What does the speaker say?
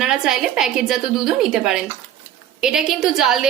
আপনারা চাইলে প্যাকেটজাত দুধও নিতে পারেন। এটা কিন্তু জাল।